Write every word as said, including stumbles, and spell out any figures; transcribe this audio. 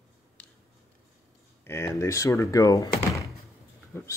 And they sort of go, oops.